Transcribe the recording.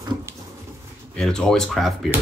And it's always craft beer.